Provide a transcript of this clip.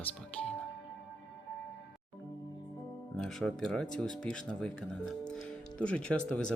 Спокійно. Наша операція успішно виконана. Дуже часто ви